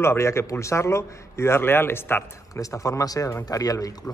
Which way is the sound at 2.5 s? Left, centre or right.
Left.